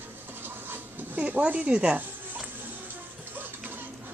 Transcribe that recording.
Hey, why do you do that?